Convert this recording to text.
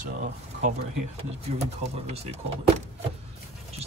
Cover here, this viewing cover as they call it. Just